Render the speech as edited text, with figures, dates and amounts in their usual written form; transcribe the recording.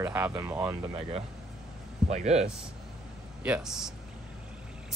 To have them on the Mega. Like this, yes.